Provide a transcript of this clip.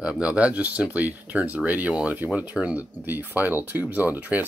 Now that just simply turns the radio on. If you want to turn the final tubes on to